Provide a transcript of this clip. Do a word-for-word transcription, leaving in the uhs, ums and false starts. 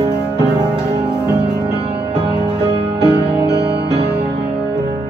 (no speech)